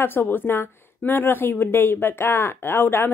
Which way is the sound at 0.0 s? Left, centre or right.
Left.